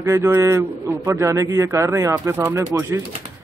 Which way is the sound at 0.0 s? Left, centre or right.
Right.